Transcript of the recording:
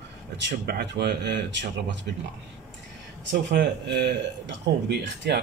تشبعت وتشربت بالماء. سوف نقوم باختيار.